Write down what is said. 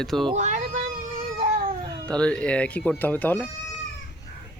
তো ঘর বানিয়ে দাও। তাহলে কি করতে হবে তাহলে?